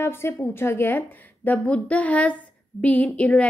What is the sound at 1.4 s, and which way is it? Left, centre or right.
A woman's voice, centre.